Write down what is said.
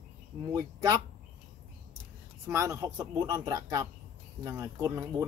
1កាប់ស្មើនឹង64អន្តរកប្បហ្នឹងហើយ គុណនឹង4។